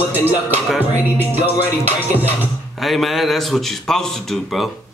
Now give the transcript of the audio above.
With the knuckle, Okay. Ready to go, ready, breaking up. Hey man, that's what you're supposed to do, bro.